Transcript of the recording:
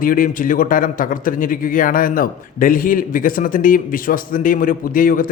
യുടെയും ചില്ലുകൊട്ടാരം തകർത്തെറിഞ്ഞിരിക്കുകയാണ് എന്നും ഡൽഹിയിൽ വികസനത്തിന്റെയും വിശ്വാസത്തിന്റെയും ഒരു പുതിയ യുഗത്തിന്.